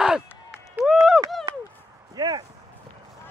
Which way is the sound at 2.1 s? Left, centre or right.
Right.